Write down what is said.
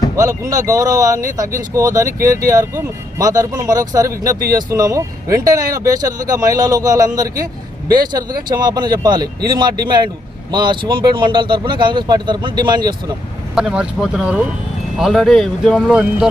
వాళ్ళకున్న గౌరవాన్ని తగ్గించుకోవద్దని కేటీఆర్కు మా తరపున మరొకసారి విజ్ఞప్తి చేస్తున్నాము. వెంటనే ఆయన బేషరతుగా మహిళా లోకాలందరికీ బేషరతుగా క్షమాపణ చెప్పాలి. ఇది మా డిమాండ్. మా శివంపేట మండల తరపున, కాంగ్రెస్ పార్టీ తరపున డిమాండ్ చేస్తున్నాం. మర్చిపోతున్నారు. ఆల్రెడీ ఉద్యమంలో ఎంతో.